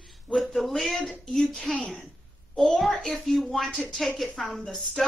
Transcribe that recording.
With the lid, you can. Or if you want to take it from the stove.